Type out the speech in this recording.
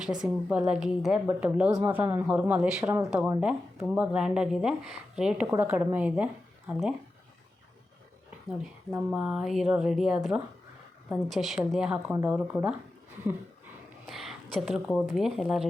ಅಷ್ಟೇ ಸಿಂಪಲ್ಲಾಗಿ ಇದೆ. ಬಟ್ ಬ್ಲೌಸ್ ಮಾತ್ರ ನಾನು ಹೊರಗೆ ಮಲ್ಲೇಶ್ವರಮಲ್ಲಿ ತೊಗೊಂಡೆ, ತುಂಬ ಗ್ರ್ಯಾಂಡಾಗಿದೆ, ರೇಟು ಕೂಡ ಕಡಿಮೆ ಇದೆ ಅಲ್ಲಿ. ನೋಡಿ, ನಮ್ಮ ಹೀರೋ ರೆಡಿ ಆದರು, ಪಂಚೆ ಶಲ್ಯ ಹಾಕ್ಕೊಂಡು ಅವರು ಕೂಡ. ಛತ್ರಕ್ಕೆ ಹೋದ್ವಿ ಎಲ್ಲ.